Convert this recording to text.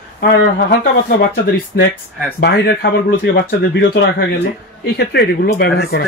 আর হালকা পাতলা বাচ্চাদের স্ন্যাক্স, বাইরের খাবারগুলো থেকে বাচ্চাদের বিরত রাখা গেল, এই ক্ষেত্রে এগুলো ব্যবহার করা।